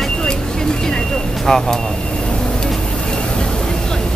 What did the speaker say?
来坐，先进来坐。好好好。